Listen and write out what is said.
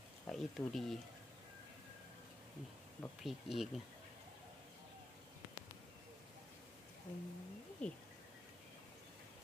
ผักอีตู่ดี นี่ บักพริกอีกเนี่ย โอ้ย